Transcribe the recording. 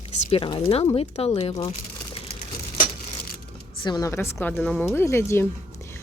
Спіральна металева. Це вона в розкладеному вигляді.